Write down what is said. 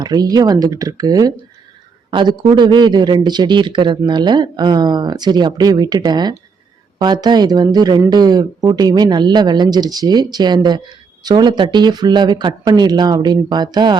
நிறைய வந்துக்கிட்டு இருக்கு. அது கூடவே இது 2 செடி இருக்கிறதுனால சரி அப்படியே விட்டுட்டேன். பார்த்தா இது வந்து 2 பூட்டையுமே நல்லா விளைஞ்சிருச்சு. சரி, அந்த சோளத்தட்டையே ஃபுல்லாகவே கட் பண்ணிடலாம் அப்படின்னு பார்த்தா.